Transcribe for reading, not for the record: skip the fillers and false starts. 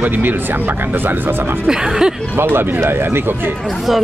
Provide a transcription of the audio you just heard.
Die Mädels hier anbaggern, das ist alles, was er macht. Wallah billah, ja, nicht okay.